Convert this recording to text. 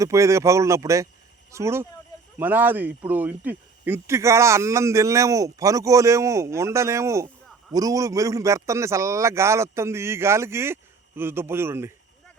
పోయేది పగులున్నప్పుడే చూడు. మనాది ఇప్పుడు ఇంటికాడ అన్నం తినలేము, పనుకోలేము, ఉండలేము. ఉరువులు మెరుగులు పెడుతుంది, చల్ల గాలి వస్తుంది. ఈ గాలికి దుబ్బ చూడండి.